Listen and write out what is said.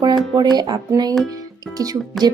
করার পরে আপনি কিছু যে।